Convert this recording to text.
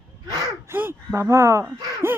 বাবা।